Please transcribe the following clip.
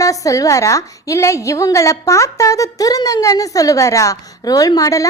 சொல்வாரா, இல்ல இவங்கள பார்த்தாவது திருந்துங்கன்னு சொல்லுவாரா? ரோல் மாடலா.